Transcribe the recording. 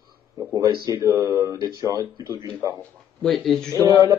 Donc on va essayer d'être sur un rythme plutôt d'une par an. Oui, et justement.